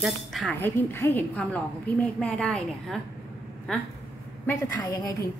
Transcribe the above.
จะถ่ายให้พี่ให้เห็นความหล่อของพี่เมฆแม่ได้เนี่ยฮะ แม่จะถ่ายยังไงถึง